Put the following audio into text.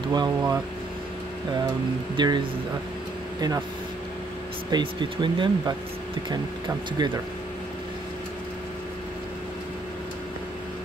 Well, there is enough space between them, but they can come together.